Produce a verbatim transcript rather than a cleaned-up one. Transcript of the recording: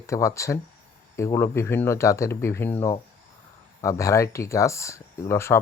দেখতে পাচ্ছেন এগুলো বিভিন্ন জাতের বিভিন্ন ভ্যারাইটি গাছ, এগুলো সব।